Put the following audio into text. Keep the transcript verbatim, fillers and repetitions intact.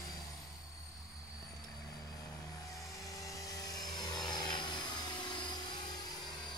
(no speech)